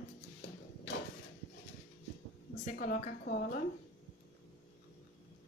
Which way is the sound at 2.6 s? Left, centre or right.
Left.